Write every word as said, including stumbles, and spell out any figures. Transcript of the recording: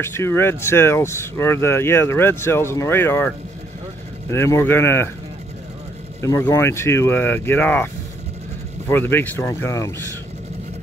There's two red cells, or the, yeah, the red cells on the radar. And then we're gonna, then we're going to uh, get off before the big storm comes.